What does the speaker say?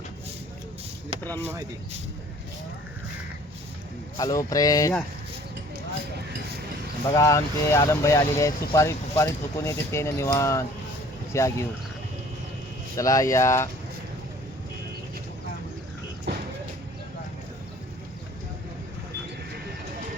मित्रांनो आहे ते. हॅलो फ्रेंड, बघा आमचे आलमभाई आलेले आहेत. सुपारी पुपारी थुकून येते ते निवांत चहा घेऊ. चला या.